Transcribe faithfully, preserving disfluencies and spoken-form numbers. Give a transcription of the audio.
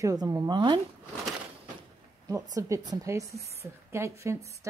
Two of them were mine. Lots of bits and pieces, gate fence stuff.